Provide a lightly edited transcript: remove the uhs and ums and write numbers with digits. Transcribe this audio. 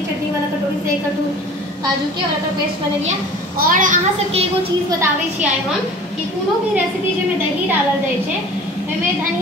चटनी वाला कटोरी से एक कटोरी काजूके और एकर पेस्ट बनेलियै। और अहाँ सबके एगो चीज़ बताबै छी आइ हम कि कोनो भी रेसिपी जाहिमे दही डालल जाइ छै ओहिमे धनिया।